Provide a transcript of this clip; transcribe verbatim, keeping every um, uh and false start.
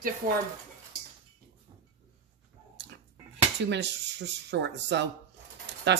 It for two minutes short, so that's.